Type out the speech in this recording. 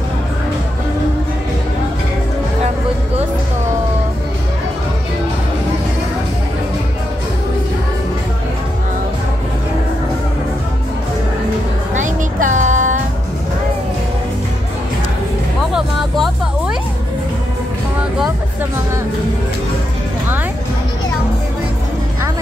From Bongusto. Hi, Mika. Moko, mga gwapa, uy. Mga gwapa sa mga kuan.